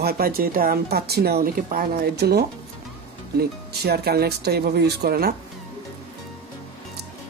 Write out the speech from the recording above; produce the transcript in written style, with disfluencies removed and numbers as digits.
ভয় পায় যে এটা আমি পাচ্ছি না, অনেকে পায় না, এর জন্য সে আর কালি লিনাক্সটা এভাবে ইউজ করে না।